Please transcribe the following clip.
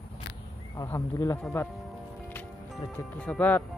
Alhamdulillah sobat, rezeki sobat.